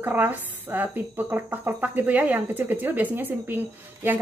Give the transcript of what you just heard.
Keras, tipe kletak-kletak gitu ya, yang kecil-kecil. Biasanya simping yang